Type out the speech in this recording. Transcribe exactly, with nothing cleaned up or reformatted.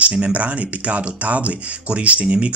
Membrane, pikado table, korištenje.